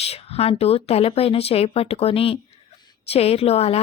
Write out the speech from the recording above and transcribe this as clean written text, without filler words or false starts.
అంటూ తలపైన చేయి పట్టుకొని చైర్లో అలా.